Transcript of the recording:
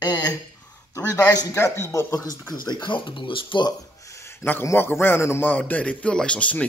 And the reason I actually got these motherfuckers because they comfortable as fuck. And I can walk around in them all day. They feel like some sneakers.